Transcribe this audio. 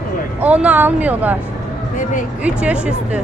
Onu almıyorlar. Bebek. 3 yaş üstü.